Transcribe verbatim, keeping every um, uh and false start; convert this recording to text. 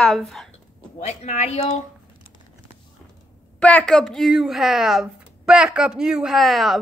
What, Mario? Back up you have. Back up you have.